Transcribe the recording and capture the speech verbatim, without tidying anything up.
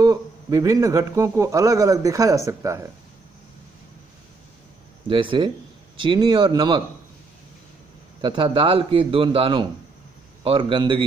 विभिन्न घटकों को अलग अलग देखा जा सकता है, जैसे चीनी और नमक तथा दाल के दो दानों और गंदगी।